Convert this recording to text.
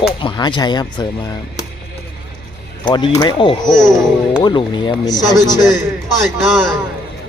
โกะมหาชัยครับเสิร์ฟมา พอดีไหมโอ้โห ลูกนี้ครับมินไทย Service ครับ 5-9.